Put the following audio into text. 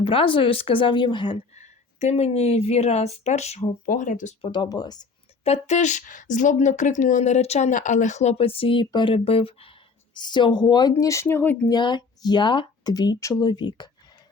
Образою сказав Євген. Ти мені, Віра, з першого погляду сподобалась. Та ти ж, злобно крикнула наречена, але хлопець її перебив. З сьогоднішнього дня я твій чоловік.